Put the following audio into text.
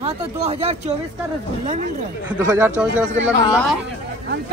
हाँ तो 2024 का रसगुल्ला मिल रहा है। 2024 का रसगुल्ला मिल रहा है।